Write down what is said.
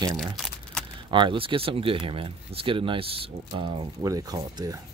Camera. All right, let's get something good here, man. Let's get a nice, what do they call it? The